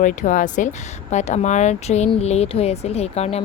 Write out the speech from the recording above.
কৰি থোৱা আছিল, বাট আমাৰ ট্ৰেইন লেট হৈ আছিল, সেইকাৰণে।